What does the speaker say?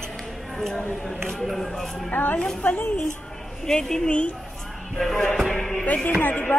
Ah, ayan pala eh. Ready made. Pwede na, di ba?